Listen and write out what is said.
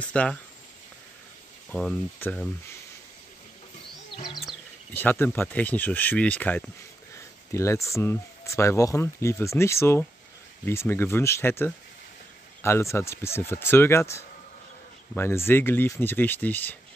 Ist da. Und ich hatte ein paar technische Schwierigkeiten. Die letzten 2 Wochen lief es nicht so, wie ich es mir gewünscht hätte. Alles hat sich ein bisschen verzögert. Meine Säge lief nicht richtig.